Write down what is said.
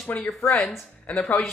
One of your friends, and they're probably just